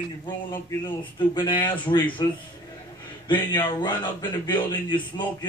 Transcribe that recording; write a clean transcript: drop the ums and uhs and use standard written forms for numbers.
You roll up your little stupid ass reefers. Then you run up in the building, you smoke your